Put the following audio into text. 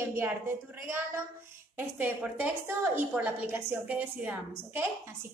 Enviarte tu regalo por texto y por la aplicación que decidamos, ¿ok? Así.